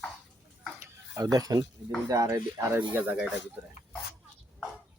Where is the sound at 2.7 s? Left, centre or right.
Right.